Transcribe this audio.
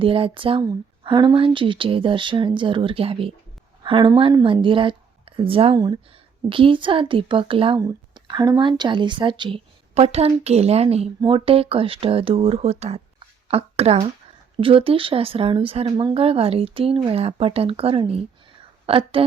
मंदिरात जाऊन हनुमानजीचे दर्शन जरूर घ्यावे. हनुमान मंदिरात जाऊन घीचा दीपक लावून हनुमान चालिसाचे पठण केल्याने मोठे कष्ट दूर होतात. 11. ज्योतिषशास्त्रानुसार मंगळवारी 3 वेळा पठण करणे अत्यंत.